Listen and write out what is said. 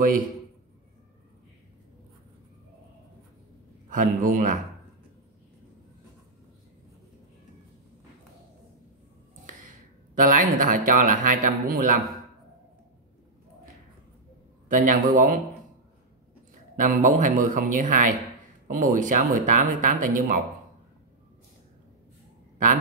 Vi hình vuông là ta lấy người ta họ cho là 245, ta nhân với 4, 5 4 20 0 nhớ 2, 4 16 18 8 ta nhớ 1, 8.